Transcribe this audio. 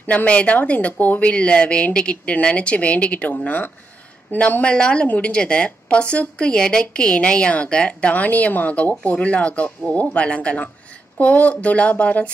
நம்ம ஏதாவது இந்த கோவிலில் வேண்டிக்கிட்டு நினச்சி வேண்டிக்கிட்டோம்னா நம்மளால் முடிஞ்சதை பசுக்கு எடைக்கு இணையாக தானியமாகவோ பொருளாகவோ வழங்கலாம். கோ துலாபாரம்.